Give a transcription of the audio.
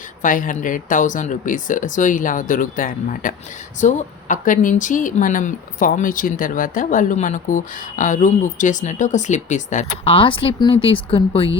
500, 1000 rupees, so ఇలా దొరుకుతాయి అన్నమాట. సో అక్కడి నుంచి మనం ఫామ్ ఇచ్చిన తర్వాత వాళ్ళు మనకు రూమ్ బుక్ చేసినట్టు ఒక స్లిప్ ఇస్తారు. ఆ స్లిప్ని తీసుకొని పోయి.